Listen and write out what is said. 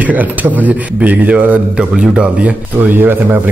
जगह W, B की जगह डब्ल्यू डाल दिया। तो ये वैसे मैं अपनी।